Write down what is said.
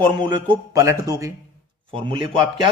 फॉर्मूले को पलट दोगे, फॉर्मूले को आप क्या